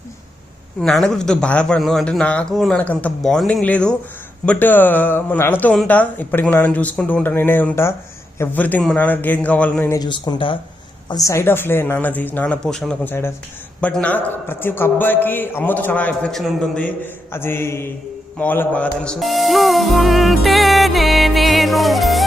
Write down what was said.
నాన్న గురించి బాధపడను, అంటే నాకు నాన్నకు అంత బాండింగ్ లేదు. బట్ మా నాన్నతో ఉంటా, ఇప్పటికి మా నాన్నని చూసుకుంటూ ఉంటా, నేనే ఉంటా. ఎవ్రీథింగ్ మా నాన్నకి ఏం కావాలన్నా నేనే చూసుకుంటా. అది సైడ్ ఆఫ్ లే నాన్నది, నాన్న పోర్షన్ కొంచెం side of. But నాకు ప్రతి ఒక్క అబ్బాయికి అమ్మతో చాలా ఎఫెక్షన్ ఉంటుంది, అది మా వాళ్ళకి బాగా తెలుసు. నువ్వుంటేనే నేను.